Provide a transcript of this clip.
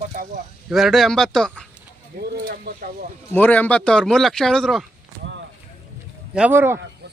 ಇವೆರಡು 80, 3.80. ಅವ್ರು 3 ಲಕ್ಷ ಹೇಳಿದ್ರು. ಯಾವೂರು?